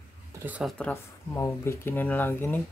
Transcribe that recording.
Trisastraf mau bikinin lagi nih.